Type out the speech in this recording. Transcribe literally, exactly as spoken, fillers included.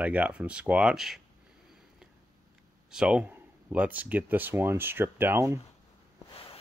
I got from Squatch. So let's get this one stripped down.